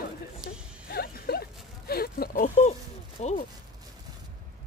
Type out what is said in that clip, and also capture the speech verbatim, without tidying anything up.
Oh, oh.